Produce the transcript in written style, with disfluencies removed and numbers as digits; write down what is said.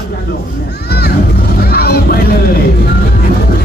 เอาไปเลย